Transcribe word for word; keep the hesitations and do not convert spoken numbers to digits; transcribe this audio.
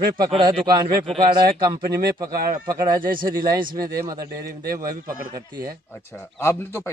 में पकड़ है, दुकान पे पकड़ है, कंपनी में पकड़ पकड़ है, जैसे रिलायंस में दे, मदर डेयरी में दे, वह भी पकड़ करती है। अच्छा, आपने तो।